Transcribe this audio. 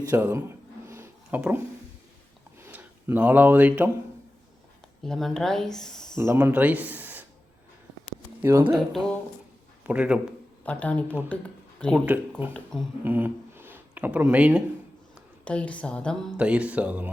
சாதம். அப்புறம் நாலாவது item lemon rice. Lemon rice. இது வந்து பொட்டேட்டோ. பொட்டேட்டோ. பட்டாணி போட்டு கூட்டு. கூட்டு. அப்புறம் மெயின் தயிர் சாதம். தயிர் சாதம்.